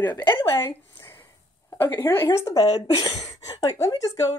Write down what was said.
But anyway, okay, here's the bed. Like, let me just go.